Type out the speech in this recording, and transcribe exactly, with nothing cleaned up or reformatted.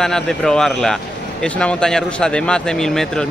Ganas de probarla. Es una montaña rusa de más de mil metros.